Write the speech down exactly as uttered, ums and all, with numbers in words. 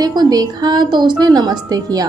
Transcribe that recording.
को देखा तो उसने नमस्ते किया।